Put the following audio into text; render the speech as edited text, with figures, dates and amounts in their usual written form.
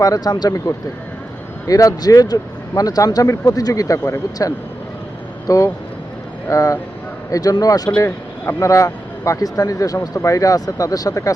পারে চামচামি করতে। এরা যে মানে চামচামির প্রতিযোগিতা করে, বুঝছেন তো। এই জন্য আসলে আপনারা পাকিস্তানি যে সমস্ত বাইরে আছে তাদের সাথে কাজ।